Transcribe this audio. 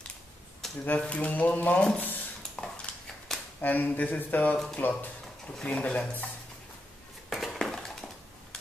These are few more mounts, and this is the cloth to clean the lens.